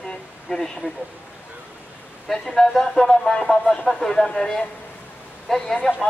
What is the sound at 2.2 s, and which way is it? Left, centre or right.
Speech, centre.